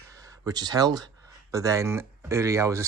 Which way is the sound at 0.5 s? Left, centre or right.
Centre.